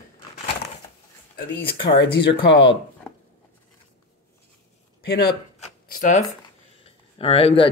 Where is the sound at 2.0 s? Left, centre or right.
Left.